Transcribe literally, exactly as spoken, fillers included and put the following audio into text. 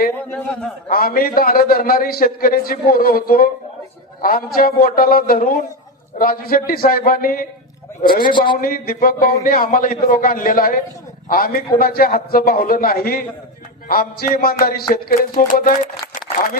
आम्ही दारं धरणारी शेतकऱ्याची पोरं होतो. आमच्या बोटाला धरून राजू शेट्टी साहेबांनी, रवी भाऊनी, दीपक भाऊनी आम्हाला इथं लोक आणलेलं आहे. आम्ही कुणाच्या हातचं बाहुलं नाही. आमची इमानदारी शेतकऱ्यांसोबत आहे. आम्ही.